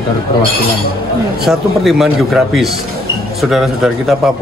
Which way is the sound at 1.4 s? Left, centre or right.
Centre.